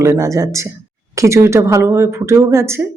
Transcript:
না যাচ্ছে। খিচুড়িটা ভালোভাবে ফুটেও গেছে।